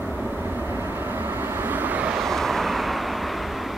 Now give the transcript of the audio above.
(no speech)